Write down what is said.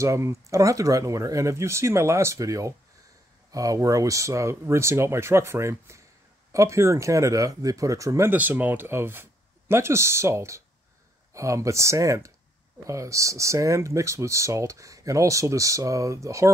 I don't have to dry it in the winter. And if you've seen my last video where I was rinsing out my truck frame, up here in Canada, they put a tremendous amount of not just salt, but sand. Sand mixed with salt, and also this the